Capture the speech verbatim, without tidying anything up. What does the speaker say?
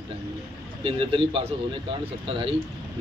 कि निर्दलीय पार्षद होने के कारण सत्ताधारी।